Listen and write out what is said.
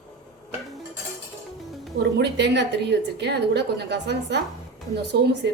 ஒரு முடி தேங்காய் திருகி வச்சுருக்கேன். அது கூட கொஞ்சம் கசகசா, கொஞ்சம் சோம்பு.